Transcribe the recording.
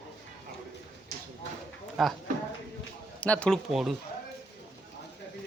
હા, ના, થોડું પહોળું.